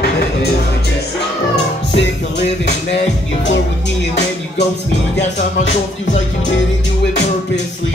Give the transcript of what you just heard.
Sick of living in agony. You flirt with me and then you ghost me. Yes, I'm a short fuse like you didn't do it purposely.